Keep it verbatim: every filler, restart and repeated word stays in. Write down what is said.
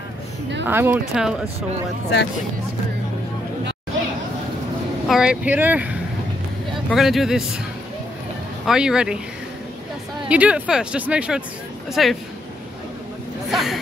I won't tell a soul, I promise. Exactly. All right, Peter. We're gonna do this. Are you ready? Yes, I am. You do it first, just to make sure it's safe.